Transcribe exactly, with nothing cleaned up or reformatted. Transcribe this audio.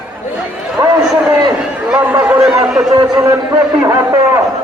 মৌসুমি লম্বা করে মারতে চেয়েছিলেন, প্রতিহত।